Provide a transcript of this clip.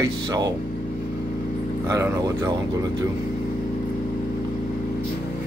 So I don't know what the hell I'm going to do.